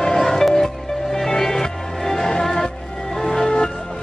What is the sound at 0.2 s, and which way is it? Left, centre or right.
Music, centre.